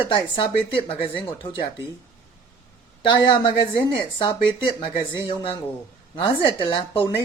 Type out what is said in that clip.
သိုက်စာပေသစ်မဂ္ဂဇင်းကိုထုတ်ကြသည်။တာယာမဂ္ဂဇင်းနှင့်စာပေသစ်မဂ္ဂဇင်းရုံးခန်းကို51လမ်းပုံနှိပ်။